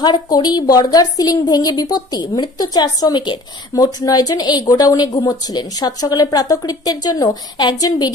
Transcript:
লোহার কড়ি বর্গার সিলিং ভেঙে বিপত্তি, মৃত্যু 4 শ্রমিকের। মোট 9 জন এই গোডাউনে ঘুমোচ্ছিলেন। সাত সকালে প্রাতকৃত্যের জন্য একজন।